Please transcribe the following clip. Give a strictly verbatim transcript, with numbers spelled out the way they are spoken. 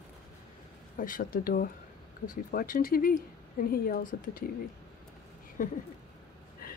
I shut the door because he's watching T V and he yells at the T V.